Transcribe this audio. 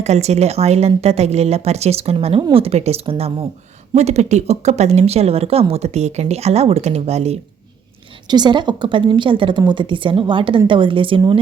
కలిసేలా ఆయిల్ అంతా తగిలేలా పరిచేసుకొని మనం మూత పెట్టేసుకుందాము. మూత పెట్టి ఒక్క 10 నిమిషాల వరకు ఆ మూత తీయకండి, అలా ఉడకనివ్వాలి. చూసారా, ఒక్క 10 నిమిషాల తర్వాత మూత తీసాను. వాటర్ అంతా వదిలేసి నూనె.